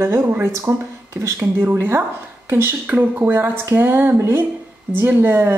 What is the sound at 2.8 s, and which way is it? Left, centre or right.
Speech, right.